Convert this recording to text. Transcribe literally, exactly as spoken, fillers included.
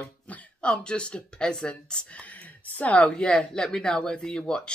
I'm just a peasant. So, yeah, let me know whether you watch.